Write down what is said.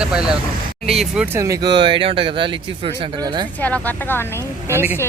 బయలుదేరుతున్నాం. ఈ ఫ్రూట్స్ మీకు ఐడియా ఉంటుంది కదా, లిచీ ఫ్రూట్స్ అంటారు కదా, చాలా కొత్తగా ఉన్నాయి. అందుకే.